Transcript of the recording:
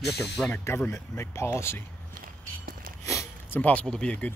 You have to run a government and make policy. It's impossible to be a good